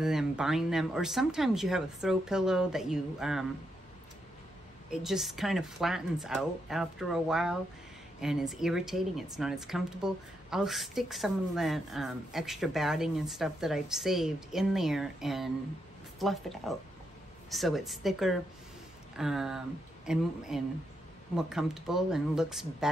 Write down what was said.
Than buying them, or sometimes you have a throw pillow that you, it just kind of flattens out after a while and is irritating. It's not as comfortable. I'll stick some of that extra batting and stuff that I've saved in there and fluff it out so it's thicker and more comfortable and looks better.